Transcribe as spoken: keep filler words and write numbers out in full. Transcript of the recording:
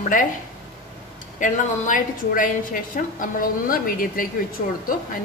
നമ്മുടെ എണ്ണ നന്നായിട്ട് ചൂടായതിന് ശേഷം നമ്മളൊന്ന് മീഡിയത്തിലേക്ക് വെച്ച് കൊടുത്തു. അതിന്.